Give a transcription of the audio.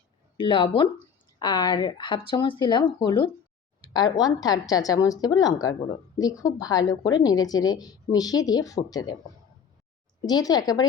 লবণ আর হাফ চামচ দিলাম হলুদ আর 1/3 চা চামচ দেবো লঙ্কার গুঁড়ো। দিয়ে খুব ভালো করে নেড়ে চেড়ে মিশিয়ে দিয়ে ফুটতে দেবো। যেহেতু একেবারে।